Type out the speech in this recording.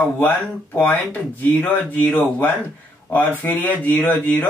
1.001 और फिर ये 0 0।